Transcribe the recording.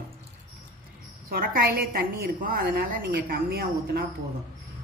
சொரக்காயிலே தண்ணி இருக்கும், அதனால் நீங்கள் கம்மியாக ஊற்றினா போதும்.